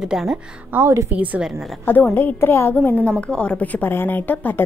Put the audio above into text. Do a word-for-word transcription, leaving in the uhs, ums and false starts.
ചെയ്തിട്ടാണ് ആ ഒരു ഫീസ് വരുന്നത്. അതുകൊണ്ട് ഇത്രയാകുമെന്ന് നമുക്ക് ഉറപ്പിച്ച് പറയാനായിട്ട് പറ്റത്തില്ല.